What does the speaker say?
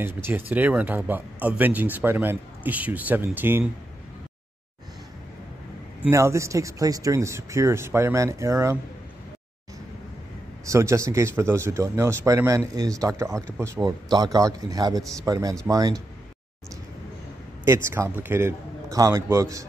Name is Matias. Today we're going to talk about Avenging Spider-Man issue 17. Now this takes place during the Superior Spider-Man era. So just in case for those who don't know, Spider-Man is Dr. Octopus, or Doc Ock inhabits Spider-Man's mind. It's complicated. Comic books.